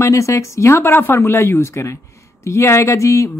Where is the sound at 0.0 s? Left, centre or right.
Left.